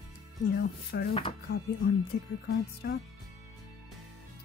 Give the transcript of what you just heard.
you know, photocopy on thicker cardstock.